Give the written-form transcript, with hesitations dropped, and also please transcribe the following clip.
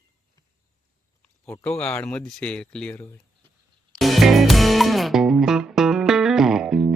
Photo काढ, मग दिसेल क्लिअर होईल.